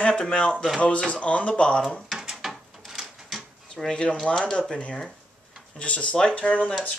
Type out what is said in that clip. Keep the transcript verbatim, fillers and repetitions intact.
I have to mount the hoses on the bottom. So we're gonna get them lined up in here. And just a slight turn on that